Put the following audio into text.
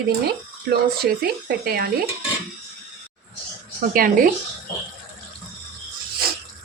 దీన్ని క్లోజ్ చేసి పెట్టేయాలి. ఓకే అండి.